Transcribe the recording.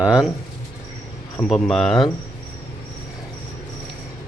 한 번만.